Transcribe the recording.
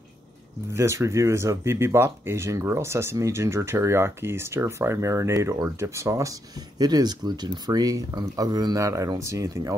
This review is of Bibibop Asian Grill Sesame Ginger Teriyaki Stir Fry Marinade or Dip Sauce. It is gluten-free. Other than that, I don't see anything else.